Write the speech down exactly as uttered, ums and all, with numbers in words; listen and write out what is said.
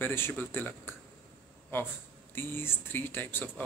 Perishable tilak of these three types of.